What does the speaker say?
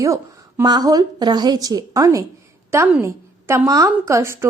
માહોલ રહે છે અને તમને તમામ કષ્ટો.